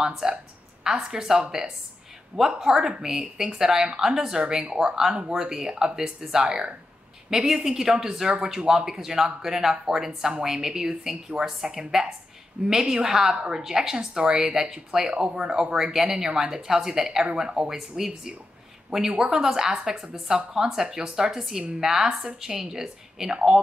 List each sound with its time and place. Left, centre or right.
0.0 s speech: centre